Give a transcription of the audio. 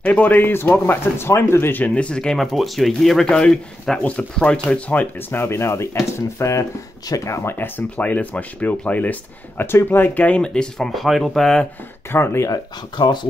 Hey buddies, welcome back to Time Division. This is a game I brought to you a year ago. That was the prototype. It's now been out of the Essen Fair. Check out my Essen playlist, my Spiel playlist. A two-player game. This is from Heidelbär, currently at Castle